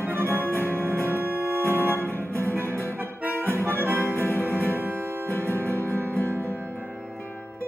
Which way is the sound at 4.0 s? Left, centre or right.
Left.